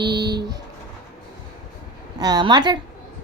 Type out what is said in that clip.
మాట్లాడు.